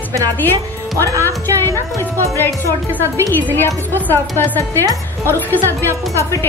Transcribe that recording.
बना दी है। और आप चाहें ना तो इसको आप ब्रेड सॉल्ट के साथ भी इजीली आप इसको सर्व कर सकते हैं और उसके साथ भी आपको काफी।